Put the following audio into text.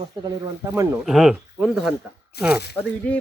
ವಸ್ತುಗಳಿರುವಂಥ ಮಣ್ಣು ಒಂದು ಹಂತ. ಅದು ಇಡೀ.